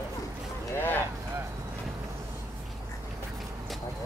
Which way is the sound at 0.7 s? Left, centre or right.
Left.